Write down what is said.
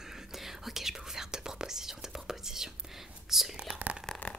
Ok, je peux vous faire deux propositions, deux propositions. Celui-là.